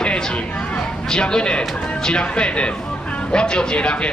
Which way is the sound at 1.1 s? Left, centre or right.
Centre.